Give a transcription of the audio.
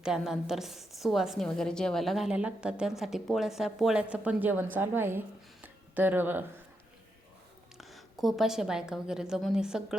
त्यानंतर सुवासनी वगैरे जेवायला घालायला लागतात, त्यांसाठी पोळ्याचं पण जेवण चालू आहे. तर खूप अशा बायका वगैरे जमून हे सगळं.